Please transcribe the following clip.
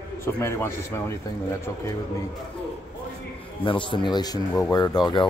So if Maddie wants to smell anything, then that's okay with me. Mental stimulation will wear a dog out.